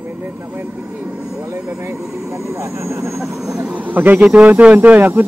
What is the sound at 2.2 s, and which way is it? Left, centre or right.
Speech, right.